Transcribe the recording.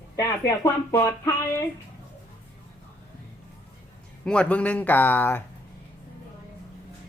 จ้า เพื่อความปลอดภัย งวดเบิ่งหนึ่งกะ